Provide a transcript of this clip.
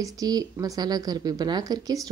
Tasty मसाला घर पे बना करके।